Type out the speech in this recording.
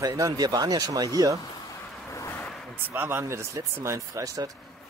Erinnern, wir waren ja schon mal hier. Und zwar waren wir das letzte Mal in Freistadt.